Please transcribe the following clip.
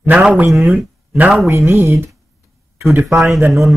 Now we need to define the